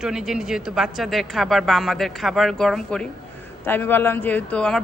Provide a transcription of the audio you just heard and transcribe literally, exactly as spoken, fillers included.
জিনিস যেহেতু বাচ্চাদের খাবার বা আমাদের খাবার গরম করি, তাই আমি বললাম যেহেতু আমার।